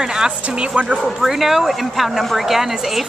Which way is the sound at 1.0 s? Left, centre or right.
Centre.